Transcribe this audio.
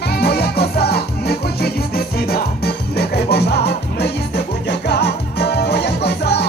Моя коза не хоче їсти сіна, нехай вона наїсться будяка. Моя коза.